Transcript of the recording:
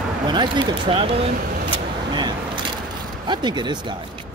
When I think of traveling, man, I think of this guy.